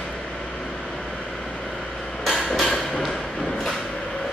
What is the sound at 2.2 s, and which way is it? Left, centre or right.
Hammer, centre.